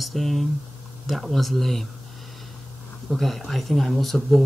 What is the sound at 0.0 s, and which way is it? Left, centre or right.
Speech, centre.